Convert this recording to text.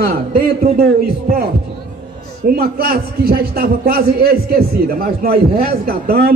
Dentro do esporte, uma classe que já estava quase esquecida, mas nós resgatamos.